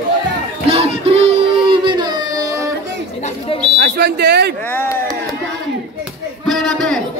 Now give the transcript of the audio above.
Last 3 minutes. Nice one, Dave! Buenafe.